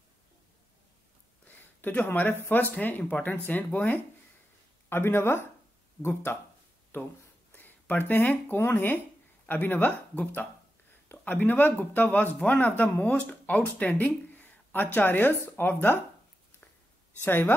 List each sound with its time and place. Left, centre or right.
1.4 s speech: left
4.8 s speech: left
17.2 s speech: left